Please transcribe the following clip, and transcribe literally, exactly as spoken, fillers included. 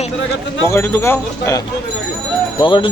পকেটে ঢুকাও, হ্যাঁ, পকেটে।